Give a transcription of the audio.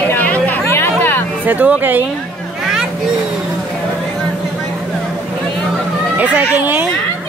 Bianca. Se tuvo que ir. ¿Esa de quién es?